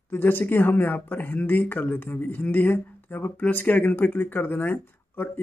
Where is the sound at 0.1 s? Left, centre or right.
Left.